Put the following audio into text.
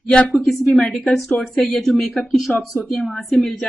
ये आपको किसी भी मेडिकल स्टोर से या जो मेकअप की शॉप्स होती हैं वहां से मिल जाए।